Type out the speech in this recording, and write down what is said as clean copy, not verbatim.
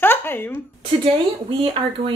time. Today we are going